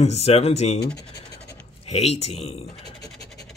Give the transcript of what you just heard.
17, 18.